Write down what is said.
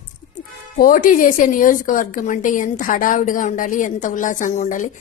పోటీ చేసే నియోజకవర్గం అంటే ఎంత హడావిడిగా ఉండాలి, ఎంత ఉల్లాసంగా ఉండాలి.